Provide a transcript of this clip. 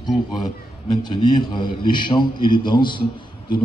Pour maintenir les chants et les danses de